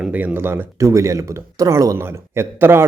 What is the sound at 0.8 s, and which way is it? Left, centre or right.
A man's voice, right.